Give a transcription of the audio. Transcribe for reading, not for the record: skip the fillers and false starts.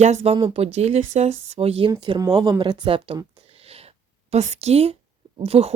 Я з вами поділюся своїм фірмовим рецептом. Паски.